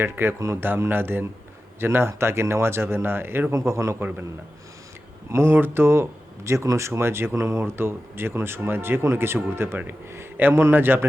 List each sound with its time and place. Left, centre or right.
0.0 s speech: right
0.3 s a man's voice: right
0.6 s speech: right
3.5 s a man's voice: right
5.3 s speech: right
7.6 s speech: right